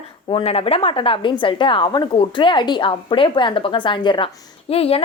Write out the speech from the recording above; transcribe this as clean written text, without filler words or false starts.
உன்னை நான் விட மாட்டேன்டா அப்படின்னு சொல்லிட்டு அவனுக்கு ஒற்றே அடி, அப்படியே போய் அந்த பக்கம் சாஞ்சிடுறான். ஏ என்ன